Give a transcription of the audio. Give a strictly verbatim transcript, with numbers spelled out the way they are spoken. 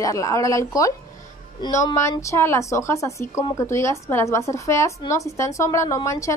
Ahora el alcohol no mancha las hojas así como que tú digas me las va a hacer feas. No, si está en sombra no mancha.